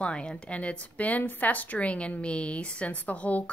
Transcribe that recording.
Client, and it's been festering in me since the whole